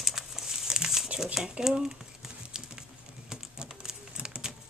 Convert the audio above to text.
Totenko.